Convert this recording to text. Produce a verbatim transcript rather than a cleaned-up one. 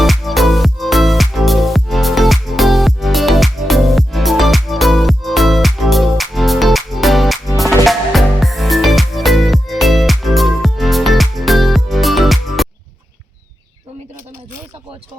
તો મિત્રો, તમે જોઈ શકો છો.